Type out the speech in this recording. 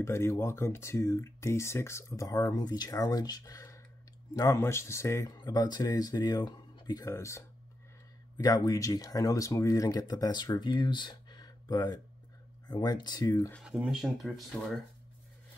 Everybody, welcome to day 6 of the Horror Movie Challenge. Not much to say about today's video because we got Ouija. I know this movie didn't get the best reviews, but I went to the Mission Thrift Store.